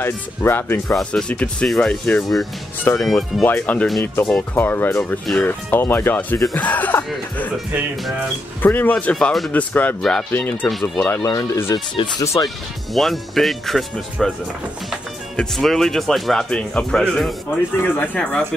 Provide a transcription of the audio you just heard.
Wrapping process. You can see right here, we're starting with white underneath the whole car right over here. Oh my gosh, you could... Dude, that's a pain, man. Pretty much, if I were to describe wrapping in terms of what I learned, is it's just like one big Christmas present. It's literally just like wrapping a present. Literally. Funny thing is, I can't wrap